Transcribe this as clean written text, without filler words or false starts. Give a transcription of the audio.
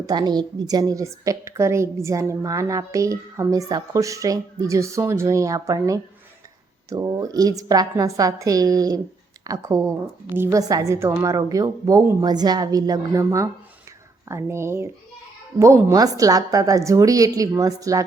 પોતાની એકબીજાની રિસ્પેક્ટ કરે, એકબીજાને માન આપે, હંમેશા ખુશ રહે. બીજું શું જોઈએ આપણને? તો એ જ પ્રાર્થના સાથે આખો દિવસ આજે તો અમારો ગયો. બહુ મજા આવી લગ્નમાં અને બહુ મસ્ત લાગતા હતા, જોડી એટલી મસ્ત લાગતી.